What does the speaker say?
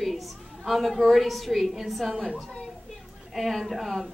On McGroarty Street in Sunland. And